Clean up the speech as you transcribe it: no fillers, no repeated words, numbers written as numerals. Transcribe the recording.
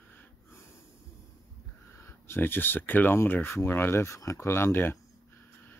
So just a kilometre from where I live, Aqualandia.